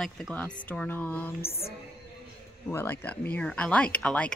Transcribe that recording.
Like the glass doorknobs. Ooh, I like that mirror. I like.